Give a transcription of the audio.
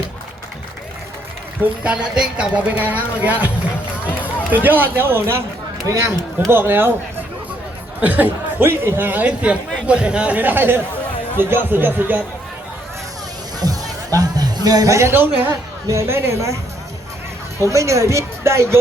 ภูมิกันนะเด้งกลับมาเป็นไงฮะเมื่อกี้ สุดยอดแล้วผมนะเป็นไงผมบอกแล้ว อุ้ยไอ้ห่าไอ้เสียบหมดไอ้ห่าไม่ได้เลยสุดยอดสุดยอดสุดยอด ไป เหนื่อยไหม ไปยาดมหน่อยฮะ เหนื่อยไหมเหนื่อยไหม ผมไม่เหนื่อยพี่ได้ยก